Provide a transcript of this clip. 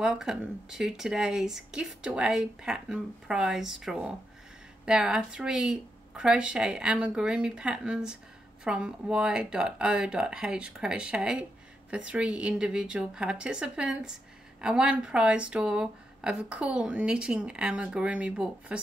Welcome to today's Giftaway Pattern Prize Draw. There are three crochet amigurumi patterns from Y.O.H Crochet for three individual participants and one prize draw of a cool knitting amigurumi book for